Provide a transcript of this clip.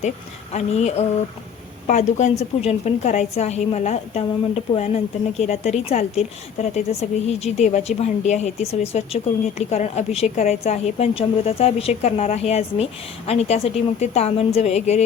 आणि पादुकांचं पूजन पण करायचं आहे मला, त्यामुळे म्हणतं पोळ्यानंतरनं केल्या तरी चालतील. तर आता इथं सगळी ही जी देवाची भांडी आहे ती सगळी स्वच्छ करून घेतली, कारण अभिषेक करायचा आहे, पंचामृताचा अभिषेक करणार आहे आज मी. आणि त्यासाठी मग ते तामण वगैरे.